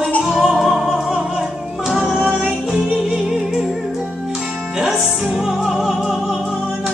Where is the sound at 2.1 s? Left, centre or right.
Right.